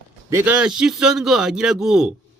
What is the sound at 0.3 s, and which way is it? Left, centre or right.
A man's voice, centre.